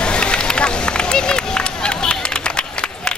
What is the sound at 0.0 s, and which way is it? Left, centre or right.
Run, left.